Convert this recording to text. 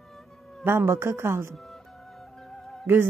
Ben baka kaldım.